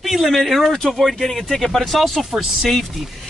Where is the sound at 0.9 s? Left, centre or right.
Centre.